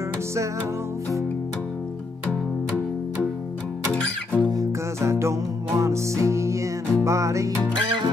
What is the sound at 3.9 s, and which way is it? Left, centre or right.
Music, centre.